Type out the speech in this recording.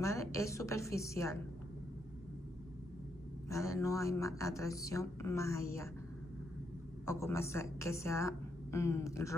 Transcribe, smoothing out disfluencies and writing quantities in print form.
¿Vale? Es superficial, ¿vale? No hay más atracción más allá. O como que sea.